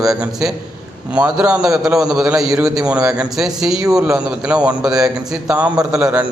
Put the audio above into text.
Vacancy, மதுராந்தகத்தில் வந்து பார்த்திங்கன்னா 23 vacancy, செய்யூரில் வந்து பார்த்திங்கன்னா 9 வேகன்சி, தாம்பரத்தில் 2.